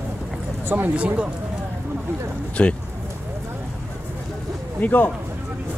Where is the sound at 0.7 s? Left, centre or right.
Right.